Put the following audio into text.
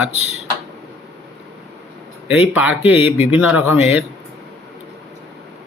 এই পার্কে বিভিন্ন রকমের।